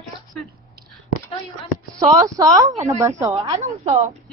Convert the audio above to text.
So? Ano ba so? Anong so?